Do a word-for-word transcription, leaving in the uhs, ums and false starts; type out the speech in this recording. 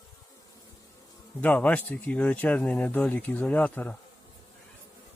Да, бачите, який величезний недолік ізолятора.